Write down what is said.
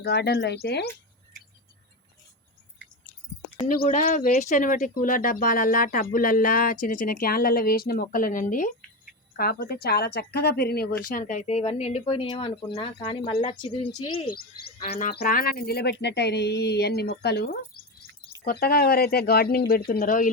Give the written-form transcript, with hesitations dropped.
గార్డెన్లో అయితే అన్నీ కూడా వేస్ట్ అయిన వాటి కూలర్ డబ్బాలల్లా, టబ్బులల్లా, చిన్న చిన్న క్యాన్లల్లో వేసిన మొక్కలేనండి. కాకపోతే చాలా చక్కగా పెరిగినాయి వర్షానికి అయితే. ఇవన్నీ ఎండిపోయినాయేమో అనుకున్నా, కానీ మళ్ళీ చిగురించి నా ప్రాణాన్ని నిలబెట్టినట్టు అయినాయి అన్ని మొక్కలు. కొత్తగా ఎవరైతే గార్డెనింగ్ పెడుతున్నారో.